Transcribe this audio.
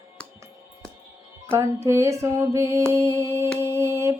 કંઠે શોભે.